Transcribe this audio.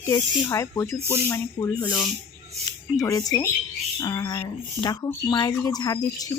Tasty হয়, প্রচুর পরিমাণে কুল হলো ধরেছে। আর দেখো মা এদিকে ঝাড় দিচ্ছিল।